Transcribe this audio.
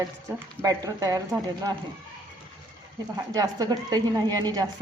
Batter तयार झालेलं आहे. हे पहा, जास्त घट्टही नाही आणि जास्त.